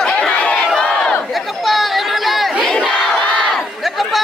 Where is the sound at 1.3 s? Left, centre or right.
Centre.